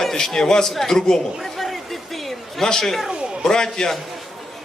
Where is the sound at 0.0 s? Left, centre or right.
Centre.